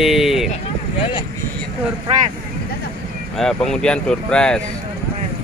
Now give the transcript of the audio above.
Doorprize. Ayo, pengundian doorprize.